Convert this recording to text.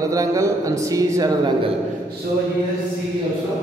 Another angle and C is another angle. So here C is also.